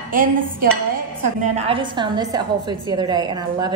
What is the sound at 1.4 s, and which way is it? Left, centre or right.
A woman's voice, centre.